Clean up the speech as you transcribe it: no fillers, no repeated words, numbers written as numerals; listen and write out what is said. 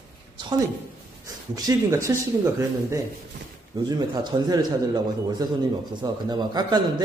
1060인가 70인가 그랬는데 요즘에 다 전세를 찾으려고 해서 월세 손님이 없어서 그나마 깎았는데.